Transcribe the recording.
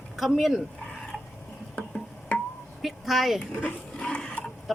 ขมิ้น พริกไทย